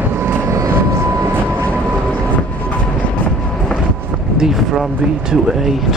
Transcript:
The from B to A.